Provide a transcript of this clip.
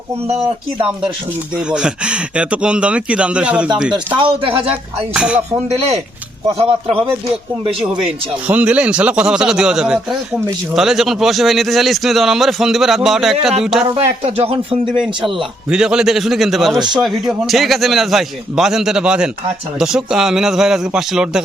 কম দামে আর কি দাম দরের সুযোগ দেই বলেন? এত কম দামে কি দাম দরের সুযোগ দিই? দাম দর তাও দেখা যাক, ইনশাল্লাহ ফোন দিলে কথাবার্তা হবে, দুই এক কম বেশি হবে ইনশাল্লাহ। ফোন দিলে ইনশাল্লাহ কথাবার্তা দেওয়া যাবে। কথাবার্তা কম বেশি হবে। তাহলে যখন প্রবাসী ভাই নিতে চাইলে স্ক্রিনে দেওয়া নাম্বারে ফোন দিবে, রাত 12টা 1টা 2টা। 12টা 1টা যখন ফোন দিবে ইনশাল্লাহ। ভিডিও কলে দেখে শুনে কিনতে পারবে। অবশ্যই ভিডিও ফোন। ঠিক আছে মিনাজ ভাই, বাঁধেন তো এটা বাঁধেন। আচ্ছা ভাই। দর্শক, মিনাজ ভাই আজকে 5টি লট দেখা।